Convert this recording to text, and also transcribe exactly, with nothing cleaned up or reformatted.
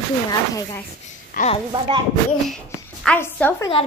Okay, guys. I love you. Bye bye. I so forgot.